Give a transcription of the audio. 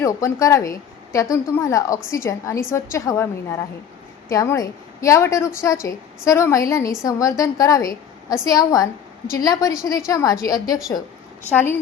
रोपण करावे, त्यातून तुम्हाला ऑक्सिजन आणि स्वच्छ हवा मिळणार आहे. त्यामुळे या वटवृक्षाचे सर्व महिलांनी संवर्धन करावे, असे आवाहन जिल्हा परिषदेच्या माजी अध्यक्ष शालिनी.